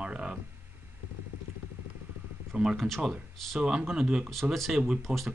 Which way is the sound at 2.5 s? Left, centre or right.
Centre.